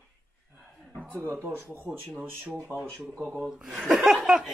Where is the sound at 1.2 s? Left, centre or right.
Right.